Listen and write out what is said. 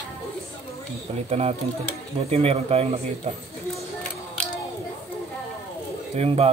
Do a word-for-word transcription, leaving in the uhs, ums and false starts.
Palitan natin to. Buti meron tayong nakita. Ito yung bago.